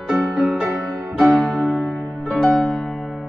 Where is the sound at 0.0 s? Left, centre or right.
Centre.